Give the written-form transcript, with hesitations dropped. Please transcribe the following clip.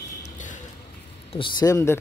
তো সেম।